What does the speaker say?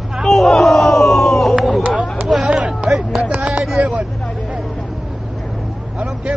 Hey, that's the idea one. I don't care.